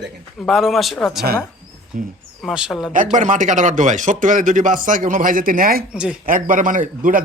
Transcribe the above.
দেখেন। 12 মাসের বাচ্চা না? মাশাআল্লাহ। একবার মাটি কাটার অর্ধ ভাই, সত্যি কথা দুটি বাচ্চা কোনো ভাই যেতে নেয়, একবারে মানে দুটা।